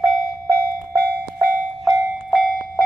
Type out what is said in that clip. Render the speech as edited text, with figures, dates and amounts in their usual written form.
(no speech)